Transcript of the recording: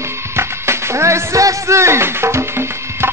Hey, sexy!